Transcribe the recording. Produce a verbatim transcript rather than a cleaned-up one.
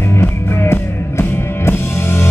Keep it.